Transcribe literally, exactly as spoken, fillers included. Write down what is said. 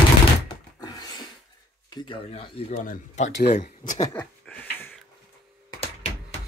Keep going, yeah, you go on in. Back to you.